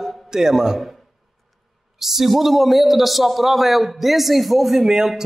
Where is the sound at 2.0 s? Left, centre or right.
Centre.